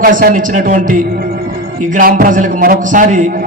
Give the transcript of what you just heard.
అవకాశాన్ని ఇచ్చినటువంటి ఈ గ్రామ ప్రజలకు మరొకసారి.